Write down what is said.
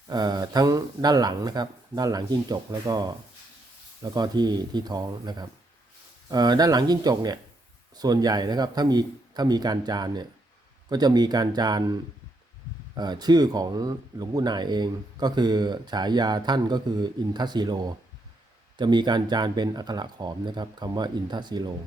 ทั้งด้านหลังนะครับ ด้านหลังจิ้งจกแล้วก็ที่ท้องนะครับ ด้านหลังจิ้งจกเนี่ย ส่วนใหญ่นะครับถ้ามีการจานเนี่ย ก็จะมีการจาน ชื่อของหลวงปู่นายเองก็คือฉายาท่านก็คืออินทสีโล จะมีการจานเป็นอักขระขอมนะครับคำว่าอินทสีโล